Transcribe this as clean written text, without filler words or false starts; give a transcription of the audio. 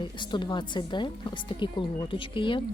120 D, ось такі колготочки є.